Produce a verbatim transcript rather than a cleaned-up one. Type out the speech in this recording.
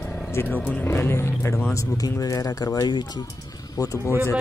जिन लोगों ने पहले एडवांस बुकिंग वगैरह करवाई हुई थी वो तो बहुत ज़्यादा।